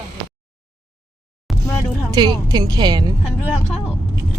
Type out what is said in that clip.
แม่ดูทาง ถึงแขน หันไปดูทางเข้า